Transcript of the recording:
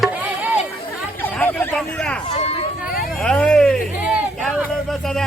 நாக்குல தண்ணி தான். ஏய், தேவையில்லாத பேசாத.